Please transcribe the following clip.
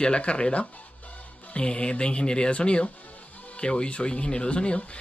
La carrera de ingeniería de sonido, que hoy soy ingeniero de sonido.